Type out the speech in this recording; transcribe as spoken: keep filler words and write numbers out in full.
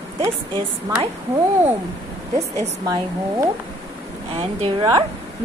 This is my home. This is my home and there are